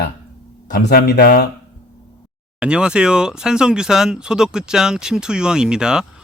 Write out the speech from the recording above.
감사합니다. 안녕하세요. 산성규산 소덕끝장 침투유황입니다.